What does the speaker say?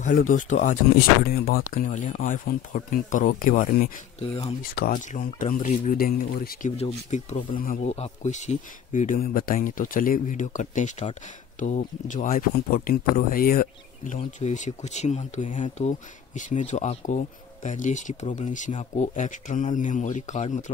Hello दोस्तों, आज हम इस वीडियो में बात करने वाले हैं iPhone 14 Pro के बारे में। तो हम इसका आज long term review देंगे और इसकी जो बिग प्रॉब्लम है वो आपको इसी वीडियो में बताएंगे। तो चलिए वीडियो करते हैं स्टार्ट। तो जो iPhone 14 Pro है ये लॉन्च हुए इसे कुछ ही मंथ हुए हैं। तो इसमें जो आपको पहले इसकी प्रॉब्लम, इसमें आपको external memory card मतलब।